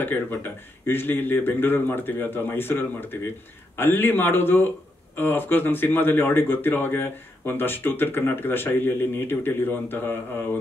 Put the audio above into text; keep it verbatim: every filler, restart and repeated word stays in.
ಕೇಳ್ಪಟ್ಟೆ. ಯೂಶ್ವಲಿ ಇಲ್ಲಿ ಬೆಂಗಳೂರಲ್ಲಿ ಮಾಡ್ತೀವಿ ಅಥವಾ ಮೈಸೂರಲ್ಲಿ ಮಾಡ್ತೀವಿ. ಅಲ್ಲಿ ಮಾಡೋದು ಅಫ್ಕೋರ್ಸ್ ನಮ್ಮ ಸಿನಿಮಾದಲ್ಲಿ ಆಲ್ರೆಡಿ ಗೊತ್ತಿರೋ ಹಾಗೆ ಒಂದಷ್ಟು ಉತ್ತರ ಕರ್ನಾಟಕದ ಶೈಲಿಯಲ್ಲಿ, ನೇಟಿವಿಟಿಯಲ್ಲಿ ಇರುವಂತಹ.